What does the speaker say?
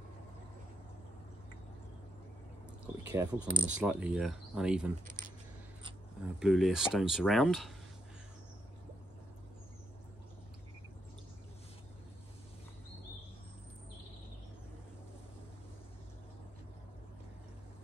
Got to be careful because I'm in a slightly uneven blue Lias stone surround.